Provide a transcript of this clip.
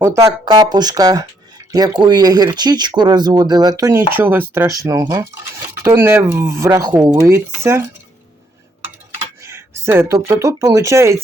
Отак капушка, якою я гірчичку розводила, то нічого страшного, то не враховується. Все, тобто тут виходить.